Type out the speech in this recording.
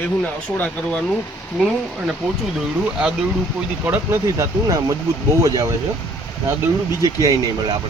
ભેહુના અસોડા કરવાનું કૂણું અને પોચું દોયડું. આ દોયડું કોઈ દી કડક નથી થતું ને આ મજબૂત બહુ જ આવે છે. આ દોયડું બીજે ક્યાંય નહીં મળે આપણને.